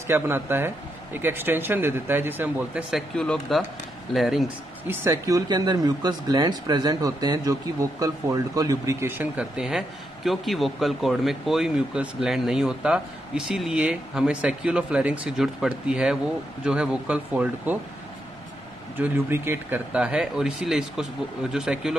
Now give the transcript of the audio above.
क्या बनाता है, एक एक्सटेंशन दे देता है जिसे हम बोलते हैं सैक्यूल of the larynx. इस सैक्यूल के अंदर mucus glands present होते हैं जो कि वोकल फोल्ड को ल्यूब्रिकेशन करते हैं। क्योंकि वोकल कॉर्ड में कोई म्यूकस ग्लैंड नहीं होता, इसीलिए हमें सैक्यूल ऑफ लैरिंग्स की जरूरत पड़ती है। वो जो है वोकल फोल्ड को जो ल्यूब्रिकेट करता है और इसीलिए इसको जो सैक्यूल।